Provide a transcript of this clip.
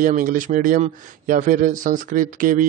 English medium या फिर संस्कृत के भी।